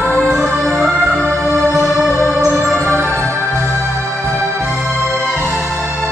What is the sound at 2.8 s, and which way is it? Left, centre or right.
Music, right.